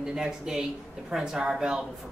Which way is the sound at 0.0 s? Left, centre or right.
Centre.